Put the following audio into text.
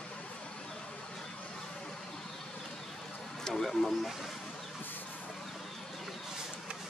វាម។